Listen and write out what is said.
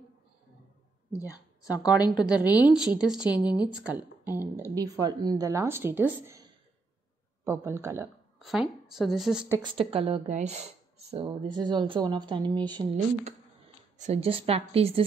Yeah, so according to the range it is changing its color, and default in the last it is purple color. Fine. So this is text color, guys. So this is also one of the animation link. So just practice this.